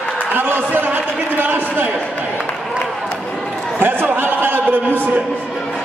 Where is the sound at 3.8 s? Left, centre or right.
Right.